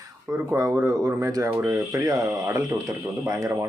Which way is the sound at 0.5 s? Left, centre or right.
Right.